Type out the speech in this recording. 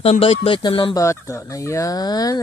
Ang bait-bait naman ng bata na yan.